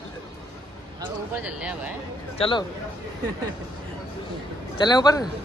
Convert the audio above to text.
ऊपर चल रहे हैं भाई। चलो चलें ऊपर।